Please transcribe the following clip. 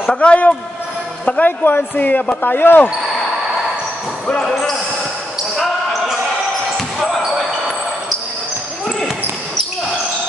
Tagayog, tagay kuan si Batayo.